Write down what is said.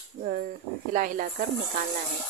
हिला हिला कर निकालना है।